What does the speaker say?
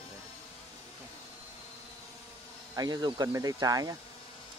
Anh sẽ dùng cần bên tay trái nhé.